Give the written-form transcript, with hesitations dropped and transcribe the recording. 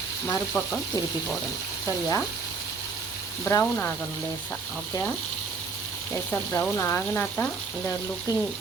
மறுபக்கம் திருப்பி போடணும். சரியா? ப்ரௌன் ஆகணும் லேசாக. ஓகே, லேசாக ப்ரௌன் ஆகுனா தான் இந்த லுக்கிங்.